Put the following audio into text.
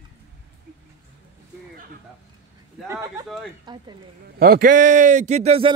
Ya, aquí estoy. Ok, quítense.